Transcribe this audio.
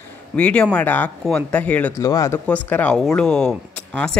Video ಮಾಡಿ ಹಾಕು ಅಂತ ಹೇಳಿದ್ಲು. ಅದಕ್ಕೋಸ್ಕರ ಅವಳು ಆಸೆ.